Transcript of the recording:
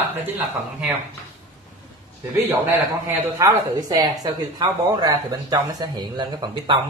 Đó chính là phần con heo. Thì ví dụ đây là con heo tôi tháo ra từ cái xe, sau khi tháo bố ra thì bên trong nó sẽ hiện lên cái phần pít tông.